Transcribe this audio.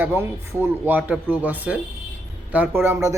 এবং ফুল ওয়াটারপ্রুফ আছে। তারপরে আমরা।